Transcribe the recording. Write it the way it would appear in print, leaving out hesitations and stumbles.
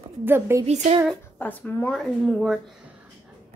The babysitter laughs more and more.